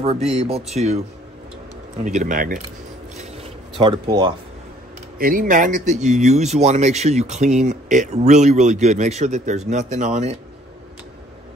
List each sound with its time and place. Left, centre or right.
0.0 s speech: centre
2.0 s speech: right
3.2 s a sound: centre
5.2 s speech: right